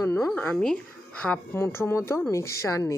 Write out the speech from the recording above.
জন্য আমি হাফ মুঠো মতো মিক্সচার নিচ্ছি।